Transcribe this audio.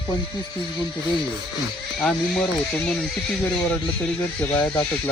25-30 गुंठे डेंगळे. आम्ही मर होतो म्हणून किती जरी ओरडलं तरी घरच्या बाया दातच.